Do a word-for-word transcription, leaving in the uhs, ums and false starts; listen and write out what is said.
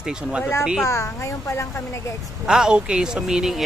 Station one to three? Wala pa. Ngayon pa lang kami nag-explore. Ah, okay. So meaning